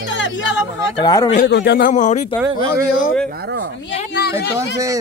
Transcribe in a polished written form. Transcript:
Todavía vamos a otro. Claro, mire con qué andamos ahorita, ¿ve? Obvio. Claro. Entonces.